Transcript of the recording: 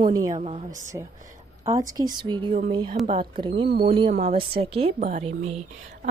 मौनी अमावस्या। आज की इस वीडियो में हम बात करेंगे मौनी अमावस्या के बारे में।